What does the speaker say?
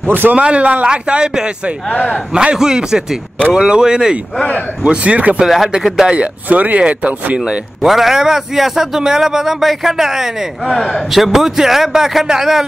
War Somaliland lacagta ay bixisay maxay ku iibsatay? War wallaweyney, wasiirka fadaaxadda ka daaya, soori ahayd tan siinay. War ceebaha siyaasaddu meelo badan bay ka dhaceene, Jabuuti ceeb baa ka dhacdaa.